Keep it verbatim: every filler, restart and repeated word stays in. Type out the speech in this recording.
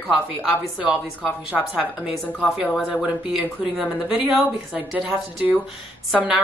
Coffee. Obviously, all of these coffee shops have amazing coffee, otherwise I wouldn't be including them in the video because I did have to do some